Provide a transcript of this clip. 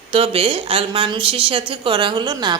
তবে আর মানুষের সাথে করা হলো না।